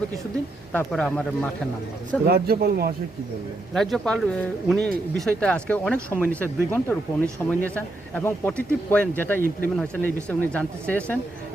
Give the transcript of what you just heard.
কিছুদিন, তারপরে আমার মাঠে নামবো। রাজ্যপাল মহাশয় কি বললেন? রাজ্যপাল উনি বিষয়টা আজকে অনেক সময় নিয়েছেন, 2 ঘন্টার উপর উনি সময় নিয়েছেন এবং প্রতিটি পয়েন্ট যেটা ইমপ্লিমেন্ট হয়েছে এই বিষয়ে উনি জানতে চেয়েছেন।